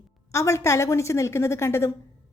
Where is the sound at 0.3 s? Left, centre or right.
Left.